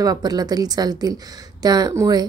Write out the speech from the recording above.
वापरला तरी चालतील. त्यामुळे.